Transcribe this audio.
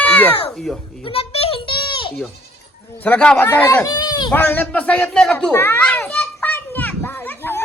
यो यो यो. यो, चला गावात जायचं. पाळण्यात बसा येत नाही का तू?